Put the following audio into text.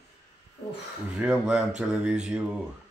Uživam, gledam televiziju.